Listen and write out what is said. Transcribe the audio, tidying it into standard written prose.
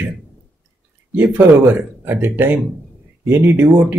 If, however, at the time any devotee